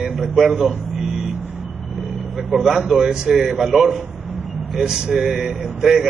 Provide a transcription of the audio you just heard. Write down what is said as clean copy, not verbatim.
En recuerdo y recordando ese valor, esa entrega.